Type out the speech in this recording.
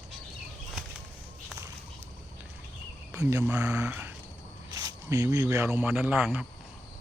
เพิ่งจะมา มีวี่แววลงมาด้านล่างครับ